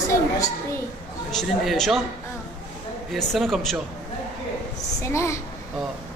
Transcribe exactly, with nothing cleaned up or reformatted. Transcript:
عشرين. عشرين إيه شهر؟ آه. هي السنة كام شهر؟ السنة. آه.